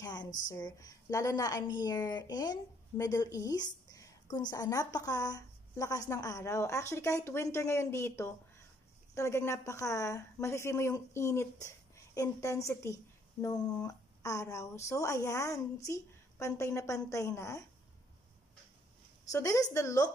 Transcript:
Cancer. Lalo na I'm here in Middle East, kung saan napaka lakas ng araw. Actually, kahit winter ngayon dito, talagang napaka, mafe-feel mo yung init intensity nung araw. So, ayan. See? Pantay na pantay na. So, this is the look.